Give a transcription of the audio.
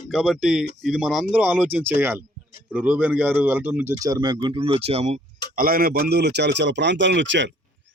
కాబట్టి ఇది మనం అందరం ఆలోచన చేయాలి. ఇప్పుడు రూబేన్ గారు వెలటూరు నుంచి వచ్చారు, మేము గుంటూరు నుండి వచ్చాము. అలాగే బంధువులు చాలా చాలా ప్రాంతాల నుండి వచ్చారు.